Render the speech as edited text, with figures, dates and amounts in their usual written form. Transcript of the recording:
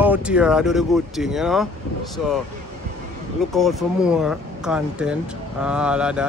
Out here, I do the good thing, you know. So look out for more content and all of that.